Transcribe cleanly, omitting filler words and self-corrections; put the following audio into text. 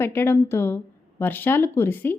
పెట్టడంతో వర్షాలు కురిసి.